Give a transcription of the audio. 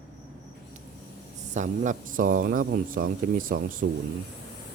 สำหรับ2นะครับผม2จะมี 20